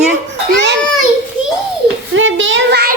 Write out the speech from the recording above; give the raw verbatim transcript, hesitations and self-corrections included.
મેં બે વાર.